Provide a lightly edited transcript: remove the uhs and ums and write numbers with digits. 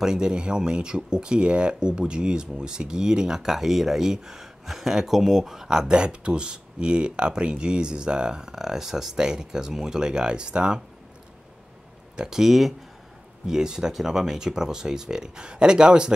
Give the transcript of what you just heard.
Aprenderem realmente o que é o budismo e seguirem a carreira aí como adeptos e aprendizes a essas técnicas muito legais, tá? Aqui e este daqui novamente para vocês verem. É legal esse.